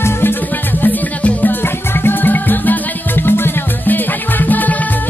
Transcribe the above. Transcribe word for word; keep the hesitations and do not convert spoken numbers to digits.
Nomala nga sinnakowa. Gamba galiwango mwana wange.